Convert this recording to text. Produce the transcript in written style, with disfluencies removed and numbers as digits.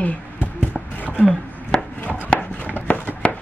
어머.